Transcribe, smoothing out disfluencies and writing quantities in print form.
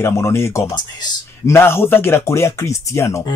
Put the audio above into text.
Mũno nĩ ngoma na ahũthagĩra kũrĩ Akristiano.